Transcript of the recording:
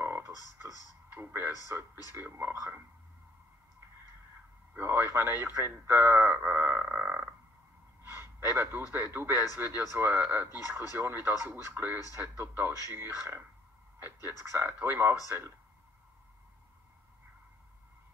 Dass die UBS so etwas würde machen. Ja, ich meine, ich finde, eben, die UBS würde ja so eine Diskussion, wie das ausgelöst hat, total scheuchen. Hätte ich jetzt gesagt. Hoi Marcel.